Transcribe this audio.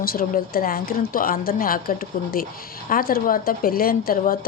సంవత్సరంలో తన యాంకరింగ్తో అందరినీ ఆకట్టుకుంది. ఆ తర్వాత పెళ్ళైన తర్వాత.